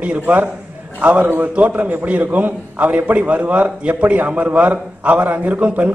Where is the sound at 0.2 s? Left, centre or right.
Right.